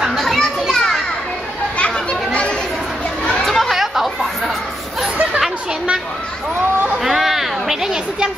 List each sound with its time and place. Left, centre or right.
0.0 s children playing: centre
0.4 s children playing: centre
1.8 s children playing: left
3.4 s chatter: centre
3.7 s chatter: centre
7.0 s a sound: centre